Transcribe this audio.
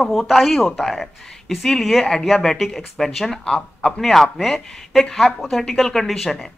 होता ही होता है। इसीलिए एडियाबैटिक एक्सपेंशन आप अपने आप में एक हाइपोथेटिकल कंडीशन है।